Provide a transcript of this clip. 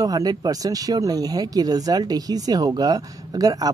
100% sure नहीं है कि रिजल्ट यही से होगा। अगर आप।